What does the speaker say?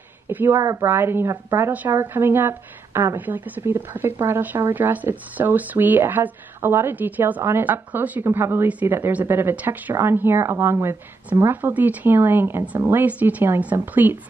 If you are a bride and you have a bridal shower coming up, I feel like this would be the perfect bridal shower dress. It's so sweet. It has a lot of details on it. Up close, you can probably see that there's a bit of a texture on here, along with some ruffle detailing and some lace detailing, some pleats.